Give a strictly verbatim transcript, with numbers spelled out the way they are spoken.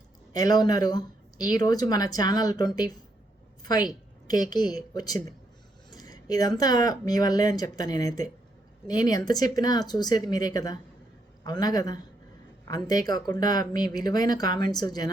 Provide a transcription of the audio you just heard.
ఎలా ఉన్నారు? ఈరోజు మన channel twenty five కేకి వచ్చింది. ఇదంతా మీ వల్లే అని చెప్తాను నేనైతే. నేను ఎంత చెప్పినా చూసేది మీరే కదా, అవునా కదా? అంతేకాకుండా మీ విలువైన కామెంట్స్ జన.